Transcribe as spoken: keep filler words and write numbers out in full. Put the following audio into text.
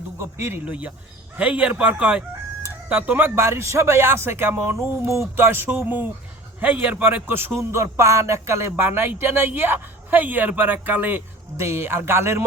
দুগো ফিরি লইয়া। হেই এরপর কয়, তা তোমাক বাড়ির সবাই আছে কেমন, উমুক তা সুমুক। হেই এরপর এক সুন্দর পান এককালে বানাইতে নাইয়া, হেই এরপর এককালে দে আর গালের।